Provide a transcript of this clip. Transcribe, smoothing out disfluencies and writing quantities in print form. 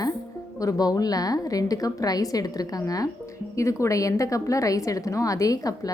ஒரு பவுலில் 2 cup rice எடுத்துருக்காங்க. இது கூட எந்த கப்பில் ரைஸ் எடுத்தனோ அதே கப்பில்.